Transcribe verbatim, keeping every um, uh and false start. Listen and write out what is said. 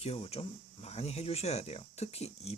기억을 좀 많이 해주셔야 돼요. 특히 이.